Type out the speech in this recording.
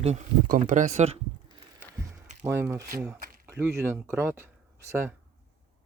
Компресор. Маємо все. Ключ, домкрат, все.